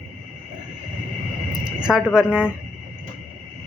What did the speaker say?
சாப்பிட்டு பாருங்கள்.